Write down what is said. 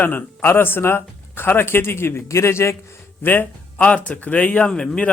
Mira'nın arasına kara kedi gibi girecek ve artık Reyyan ve Mira